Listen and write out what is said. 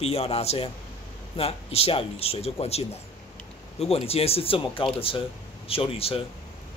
必要拉这样，那一下雨水就灌进来。如果你今天是这么高的车，休旅车。